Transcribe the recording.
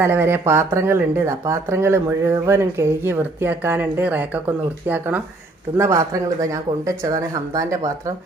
തല വരെ പാത്രങ്ങളുണ്ട്. ഇതാ പാത്രങ്ങൾ മുഴുവനും കഴുകി വൃത്തിയാക്കാനുണ്ട്. റേക്കൊക്കെ ഒന്ന് വൃത്തിയാക്കണം. തിന്ന പാത്രങ്ങൾ ഇതാ ഞാൻ കൊണ്ടുവച്ചതാണ്. ഹംദാന്റെ പാത്രം.